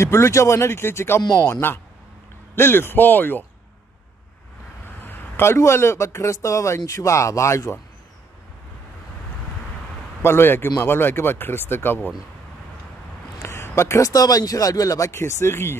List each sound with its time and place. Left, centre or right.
0.0 s a man's voice: left
5.0 s a man's voice: left
10.2 s speech: left
13.4 s a man's voice: left